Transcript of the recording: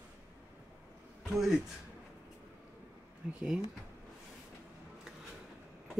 To eat. Okay.